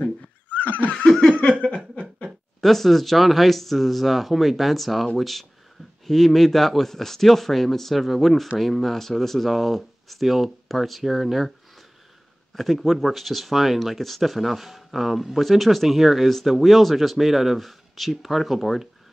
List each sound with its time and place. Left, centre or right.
0.0 s neigh: left
0.9 s snicker: centre
2.2 s speech: centre
12.5 s speech: centre